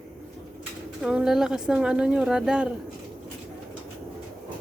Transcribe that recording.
Ang lalakas ng ano nyo, radar.